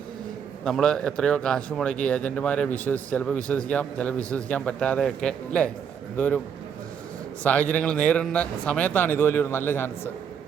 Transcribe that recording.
നമ്മൾ എത്രയോ കാശ് മുടക്കി ഏജൻറ്റുമാരെ വിശ്വസിച്ച്, ചിലപ്പോൾ വിശ്വസിക്കാം, ചിലപ്പോൾ വിശ്വസിക്കാൻ പറ്റാതെയൊക്കെ അല്ലേ, എന്തോരം സാഹചര്യങ്ങൾ നേരിടുന്ന സമയത്താണ് ഇതുപോലൊരു നല്ല ചാൻസ്.